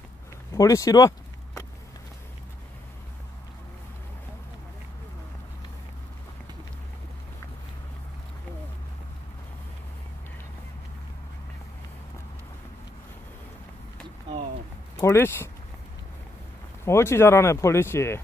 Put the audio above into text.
폴리시 이리와. 폴리시. 옳지, 잘하네, 폴리시.